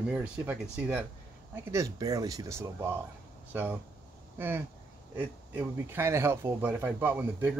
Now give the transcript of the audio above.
Mirror to see if I could see that. I could just barely see this little ball. So, it would be kind of helpful, but if I bought one of the bigger